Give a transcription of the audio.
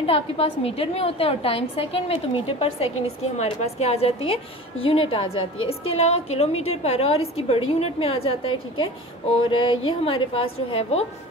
आपके पास मीटर में होता है और टाइम सेकंड में, तो मीटर पर सेकंड इसकी हमारे पास क्या आ जाती है, यूनिट आ जाती है। इसके अलावा kilometre per hour इसकी बड़ी यूनिट में आ जाता है, ठीक है। और ये हमारे पास जो है वो